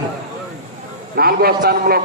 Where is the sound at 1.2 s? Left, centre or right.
Right.